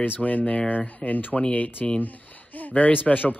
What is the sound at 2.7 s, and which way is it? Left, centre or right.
Speech, left.